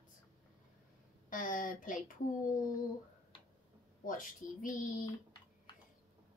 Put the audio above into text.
Play pool, watch TV.